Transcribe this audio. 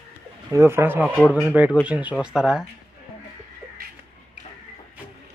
ఇదిగో ఫ్రెండ్స్, మా కోడి పుంజు బయటకు వచ్చింది, చూస్తారా?